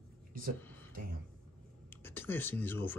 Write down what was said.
You said, damn. I think I've seen these go for.